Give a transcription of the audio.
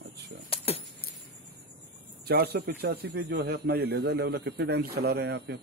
अच्छा, 485 पे जो है अपना ये लेजर लेवलर कितने टाइम से चला रहे हैं आप?